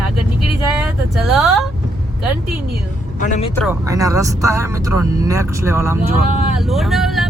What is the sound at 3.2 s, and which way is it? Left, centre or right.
Speech, centre.